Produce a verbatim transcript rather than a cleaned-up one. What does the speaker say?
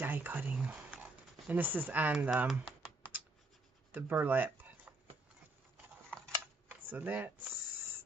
Die cutting. And this is on the, the burlap. So that's